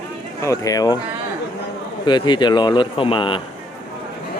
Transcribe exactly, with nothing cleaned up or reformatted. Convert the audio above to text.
เข้าแถว เพื่อที่จะรอรถเข้ามา